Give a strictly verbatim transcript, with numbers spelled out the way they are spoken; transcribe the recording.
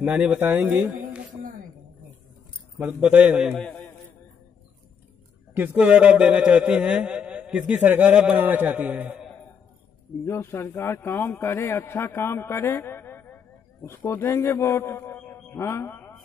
नानी बताएंगी, मतलब बताइए नानी, किसको वोट आप देना चाहती हैं, किसकी सरकार आप बनाना चाहती हैं? जो सरकार काम करे, अच्छा काम करे, उसको देंगे वोट। हाँ।